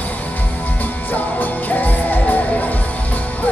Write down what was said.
Don't care.